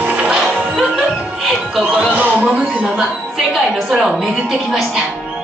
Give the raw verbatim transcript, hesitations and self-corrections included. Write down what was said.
心の赴くまま世界の空を巡ってきました。